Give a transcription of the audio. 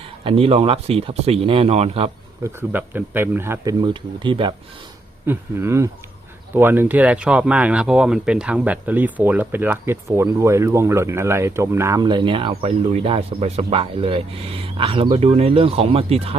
อันนี้รองรับ4/4แน่นอนครับ ก็คือแบบเต็มๆนะฮะเป็นมือถือที่แบบ ตัวหนึ่งที่แรกชอบมากนะ เพราะว่ามันเป็นทั้ง battery phone และเป็น rugged phone ด้วยร่วงหล่นอะไรจมน้ำอะไรเนี้ยเอาไปลุยได้สบายๆเลย อ่ะเรามาดูในเรื่องของ multi